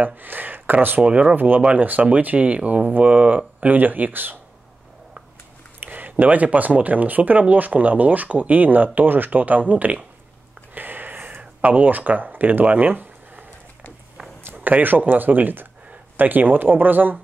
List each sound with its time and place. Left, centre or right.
0.0 s speech: right
1.0 s speech: right
1.6 s speech: right
5.8 s speech: right
10.7 s a sound: right
14.4 s speech: right